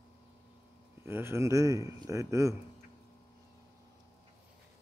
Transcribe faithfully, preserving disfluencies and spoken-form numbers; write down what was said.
Yes, indeed. They do.